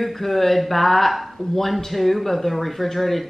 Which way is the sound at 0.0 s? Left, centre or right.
Centre.